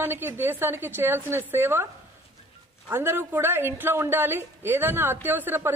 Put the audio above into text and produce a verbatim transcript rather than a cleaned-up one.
దేశానికి చేయాల్సిన సేవ. అందరూ కూడా ఇంట్లో ఉండాలి. ఏదైనా అత్యవసర.